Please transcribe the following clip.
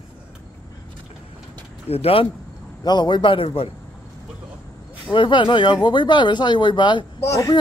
You done? Yalla, wave bye to everybody. Wave bye. No, you wave bye. That's how you wave bye. Open your